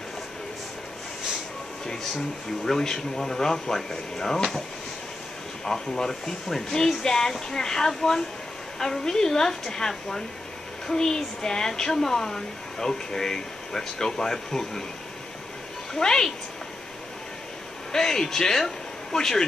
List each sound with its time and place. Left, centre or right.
2.6 s speech: centre
5.7 s speech: centre
15.9 s speech: centre
17.9 s speech: centre